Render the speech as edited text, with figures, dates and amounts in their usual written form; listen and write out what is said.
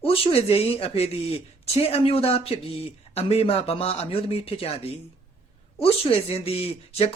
ဦးရွှေဇင်၏အဖေသည်ချင်းအမျိုးသားဖြစ်ပြီးအမေမှာဗမာအမျိုးသမီးဖြစ်ကြသည်။ဦးရွှေဇင်သည်ယ